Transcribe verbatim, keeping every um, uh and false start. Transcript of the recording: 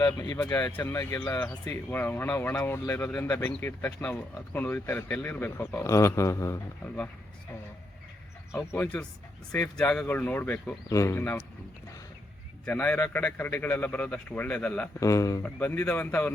ಇವಾಗ ಚೆನ್ನಾಗೆಲ್ಲ ಹಸಿ ಒ- ಒಣ ಒಣ ಇರೋದ್ರಿಂದ ಬೆಂಕಿ ಇಟ್ಟ ತಕ್ಷಣ ಅವು ಹತ್ಕೊಂಡು ಉರಿತಾ ಇರುತ್ತೆ. ಎಲ್ಲಿರ್ಬೇಕು ಪಾಪ ಅವು? ಹಾಂ ಹಾಂ ಹಾಂ ಅಲ್ವಾ? ಸೊ ಅವಕ್ಕೂ ಒಂಚೂರು ಸೇಫ್ ಜಾಗಗಳು ನೋಡಬೇಕು. ಈಗ ನಾವು ಜನ ಇರೋ ಕಡೆ ಕರಡಿಗಳೆಲ್ಲ ಬರೋದು ಅಷ್ಟು ಒಳ್ಳೇದಲ್ಲ. ಹ್ಮ್ ಬಟ್ ಬಂದಿದಾವಂತ ಅವ್ರು.